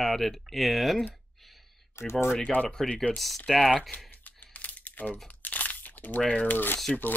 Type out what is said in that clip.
Added in. We've already got a pretty good stack of rare or super